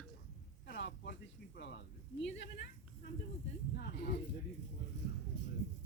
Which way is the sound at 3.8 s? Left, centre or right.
Left.